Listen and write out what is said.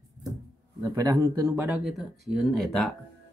Da pedah henteu nu badag eta sieun eta.